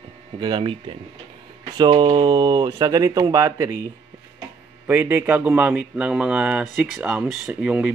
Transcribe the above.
Gagamitin. So, sa ganitong battery, pwede ka gumamit ng mga 6 amps yung.